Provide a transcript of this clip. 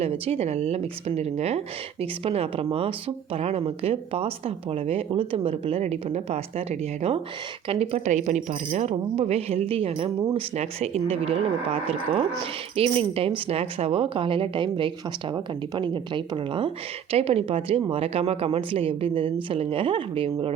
வச்சு இதை நல்லா மிக்ஸ் பண்ணிடுங்க. மிக்ஸ் பண்ண அப்புறமா சூப்பராக நமக்கு பாஸ்தா போலவே உளுத்தம்பருப்பில் ரெடி பண்ண பாஸ்தா ரெடி ஆகிடும். கண்டிப்பாக ட்ரை பண்ணி பாருங்கள். ரொம்பவே ஹெல்த்தியான 3 ஸ்நாக்ஸை இந்த வீடியோவில் நம்ம பார்த்துருக்கோம். ஈவினிங் டைம் ஸ்நாக்ஸாவோ காலையில் டைம் பிரேக்ஃபாஸ்ட்டாவோ கண்டிப்பாக நீங்கள் ட்ரை பண்ணலாம். ட்ரை பண்ணி பார்த்துட்டு மறக்காமல் கமெண்ட்ஸில் எப்படி இருந்ததுன்னு சொல்லுங்கள். அப்படி உங்களோட.